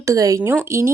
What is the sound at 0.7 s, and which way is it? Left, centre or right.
Speech, right.